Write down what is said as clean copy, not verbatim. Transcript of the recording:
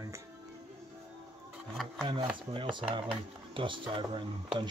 And we also have a Dust Diver and Dungeon.